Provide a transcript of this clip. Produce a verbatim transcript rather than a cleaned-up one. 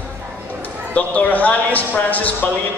Doctor Halis Francis Balito.